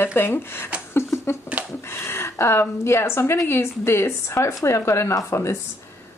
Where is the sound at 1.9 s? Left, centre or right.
Left.